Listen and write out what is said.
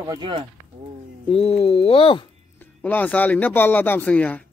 Hacı. Oo. Ulan Salih ne ballı adamsın ya.